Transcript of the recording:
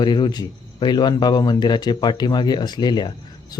रोजी पैलवान बाबा मंदिराचे पाठीमागे असलेल्या.